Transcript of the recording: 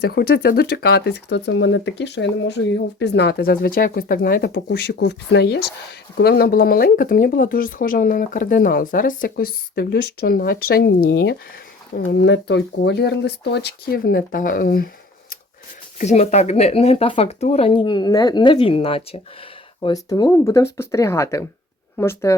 Хочеться дочекатись, хто це в мене такий, що я не можу його впізнати. Зазвичай якось так, знаєте, по кущику впізнаєш. І коли вона була маленька, то мені була дуже схожа вона на кардинал. Зараз якось дивлюсь, що наче ні. Не той колір листочків, не та, скажімо так, не та фактура, ні, не він наче. Ось тому будемо спостерігати. Можете.